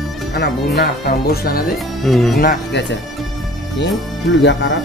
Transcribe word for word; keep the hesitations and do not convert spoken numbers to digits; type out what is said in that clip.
Ana bu narxdan boshlanadi, bu narxgacha. Keyin puliga qarab.